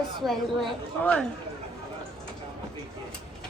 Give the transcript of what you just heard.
Swing. Ouais.